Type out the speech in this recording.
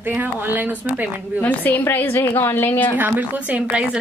हैं ऑनलाइन, उसमें पेमेंट भी हो जाएगी। Ma'am same price रहेगा ऑनलाइन या? जी हाँ, बिल्कुल सेम प्राइस।